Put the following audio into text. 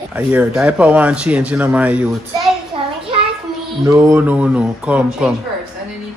I hear diaper want change, you know, my youth. Daddy, come and catch me. No, no, no. Come, come. Change first, and then you